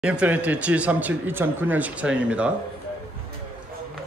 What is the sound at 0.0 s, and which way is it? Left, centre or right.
Speech, centre.